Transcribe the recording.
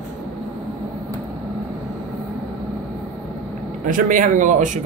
I shouldn't be having a lot of sugar.